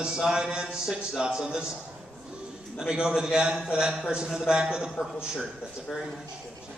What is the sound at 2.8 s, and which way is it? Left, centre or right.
A man's voice, centre.